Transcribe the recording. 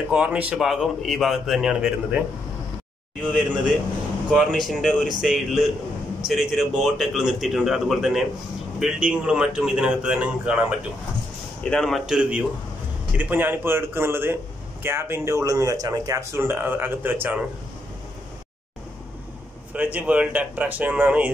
Corniche ഭാഗം ഈ ഭാഗത്ത് തന്നെയാണ് വരുന്നത്. വ്യൂ വരുന്നത് കോർണിഷിന്റെ ഒരു സൈഡിൽ ചെറിയ ചെറിയ ബോട്ടൊക്കെ നിർത്തിയിട്ടുണ്ട്. അതുപോലെ തന്നെ ബിൽഡിങ്ങുകളും മറ്റും ഇതിനകത്ത് തന്നെ നിങ്ങൾക്ക് കാണാൻ പറ്റും. ഇതാണ് മറ്റൊരു വ്യൂ. ഇതിപ്പോൾ ഞാനിപ്പോൾ എടുക്കുന്നുള്ളത് ക്യാബിന്റെ ഉള്ളിൽ നിന്ന് വെച്ചാണ്, ക്യാപ്സൂളിന്റെ അകത്ത് വെച്ചാണ്. French world attraction എന്നാണ്.